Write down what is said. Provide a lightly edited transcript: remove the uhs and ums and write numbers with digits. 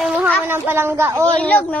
Imuha mo ng palanggaon. Ilog.